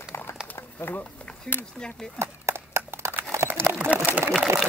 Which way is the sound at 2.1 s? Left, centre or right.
Right.